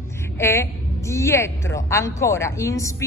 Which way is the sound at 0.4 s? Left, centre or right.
Centre.